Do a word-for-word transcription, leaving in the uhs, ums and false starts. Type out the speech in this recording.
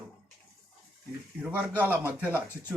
ఇరు వర్గాల మధ్యల చిచ్చు.